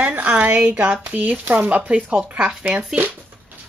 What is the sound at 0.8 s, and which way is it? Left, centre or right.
Speech, right.